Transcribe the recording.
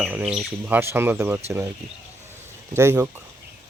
মানে ভার সামলাতে পারছে না আর কি। যাই হোক।